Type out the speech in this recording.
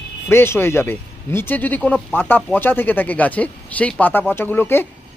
Fresh হয়ে যাবে। নিচে যদি কোনো পাতা পচা থেকে থাকে গাছে, সেই পাতা পচাগুলোকে